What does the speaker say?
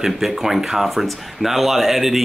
Bitcoin Conference. Not a lot of editing.